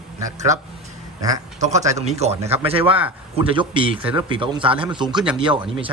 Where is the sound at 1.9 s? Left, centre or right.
Right.